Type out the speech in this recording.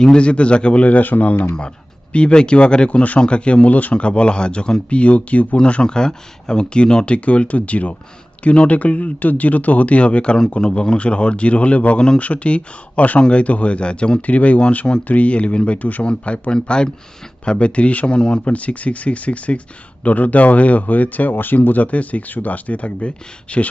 ইংরেজিতে যাকে বলে rational number. P by Q আকারে কোনো সংখ্যাকে মূলদ সংখ্যা বলা হয় যখন P O Q পূর্ণ সংখ্যা এবং Q not equal to zero। Q not equal to zero তো হতেই হবে, কারণ কোনো ভগ্নাংশের হর জিরো হলে ভগ্নাংশটি অসংজ্ঞায়িত হয়ে যায়। যেমন 3/1 সমান 3, 11/2 সমান 5.5, 5/3 সমান 1.66666। ডট দেওয়া হয়েছে অসীম বোঝাতে, সিক্স শুধু আসতেই থাকবে। সে।